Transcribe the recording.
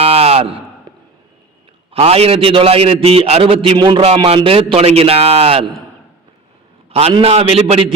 1963ஆம் ஆண்டு தொடங்கினார். அண்ணா வெளிப்படுத்திய.